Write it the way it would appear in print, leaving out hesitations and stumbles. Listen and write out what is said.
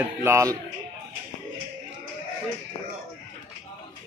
লাল।